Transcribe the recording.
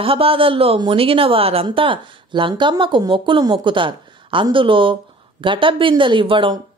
గ్రహబాధల్లో మునిగిన వారంతా లంకమ్మకు మొక్కులు మొక్కుతారు. అందులో ఘటబిందెలు ఇవ్వడం.